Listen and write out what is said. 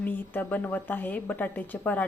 मी इथं बनवत आहे बटाट्याचे पराठे.